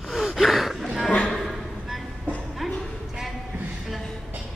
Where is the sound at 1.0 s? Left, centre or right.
Left.